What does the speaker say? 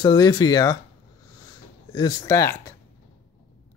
Salifya is that.